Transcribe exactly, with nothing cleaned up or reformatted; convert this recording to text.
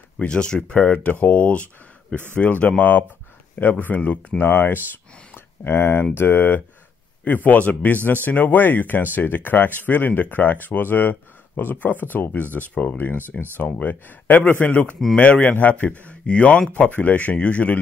We just repaired the holes, we filled them up, everything looked nice, and uh, it was a business in a way, you can say. The cracks, filling the cracks was a was a profitable business probably in, in some way. Everything looked merry and happy. Young population usually.